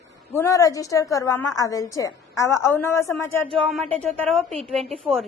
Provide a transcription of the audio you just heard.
ગુનો રજીસ્ટર કરવામાં આવેલ છે. આવા અવનવા સમાચાર જોવા માટે જોતા રહો P24.